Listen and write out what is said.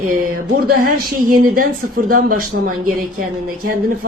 Burada her şey yeniden sıfırdan başlaman gerekenine kendini.